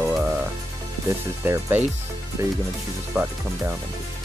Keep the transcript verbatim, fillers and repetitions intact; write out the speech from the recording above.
Uh, this is their base, so you're gonna choose a spot to come down and just